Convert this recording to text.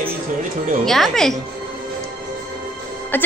थोड़े थोड़े हो यहाँ पे। अच्छा।